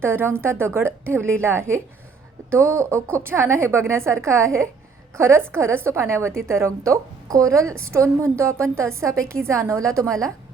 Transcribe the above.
तरंगता दगड ठेवलेला आहे. तो खूप छान आहे, बघण्यासारखा आहे. खरंच खरंच तो पाण्यावरती तरंगतो. कोरल स्टोन म्हणतो आपण तसापैकी जाणवला तुम्हाला.